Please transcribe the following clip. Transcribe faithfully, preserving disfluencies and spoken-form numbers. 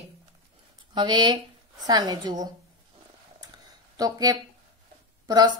હવે સામે જુઓ તો કે. પ્રશ્ન.